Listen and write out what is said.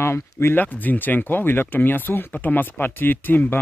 We lack Zinchenko, we lack Tomiyasu, Thomas Partey, Timber.